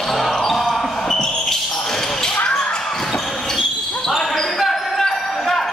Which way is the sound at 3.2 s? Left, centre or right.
Centre.